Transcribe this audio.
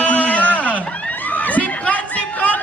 10 คน10 คน